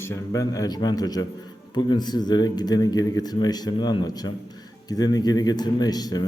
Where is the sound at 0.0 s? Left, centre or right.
Centre.